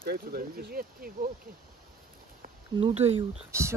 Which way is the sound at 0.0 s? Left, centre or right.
Right.